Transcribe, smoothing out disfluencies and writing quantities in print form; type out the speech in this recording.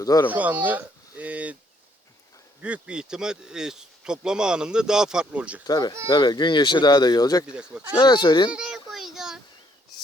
Doğru mu? Şu anda büyük bir ihtimal toplama anında daha farklı olacak. Tabii. Gün geçti daha da iyi olacak. Bir dakika bak. Şöyle söyleyeyim. Nereye koydun?